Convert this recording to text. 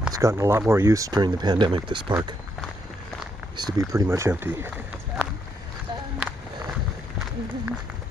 It's gotten a lot more use during the pandemic, this park. Used to be pretty much empty.